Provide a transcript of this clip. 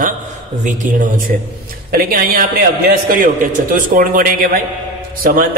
વિકિરણો છે. એટલે કે અહીંયા આપણે અભ્યાસ કર્યો કે ચતુષ્કોણ કોને કહેવાય, સમાંતર.